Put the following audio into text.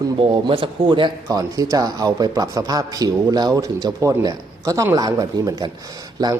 คุณโบเมื่อสักครู่เนี้ยก่อนที่จะเอาไปปรับสภาพผิวแล้วถึงจะพ่นเนี่ยก็ต้องล้างแบบนี้เหมือนกันล้าง